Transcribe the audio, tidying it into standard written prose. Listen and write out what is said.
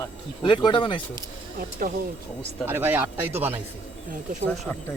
Plate কয়টা বানাইছো? আটটা হোক। অবস্থা। আরে ভাই, আটটাই তো বানাইছি। হ্যাঁ, তো সমস্যা।